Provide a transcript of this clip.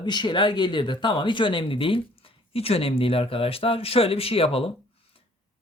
Bir şeyler gelirdi. Tamam, hiç önemli değil. Hiç önemli değil arkadaşlar. Şöyle bir şey yapalım.